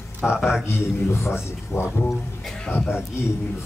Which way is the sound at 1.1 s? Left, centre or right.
Left.